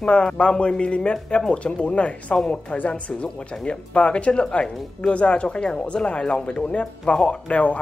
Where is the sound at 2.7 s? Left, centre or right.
Left.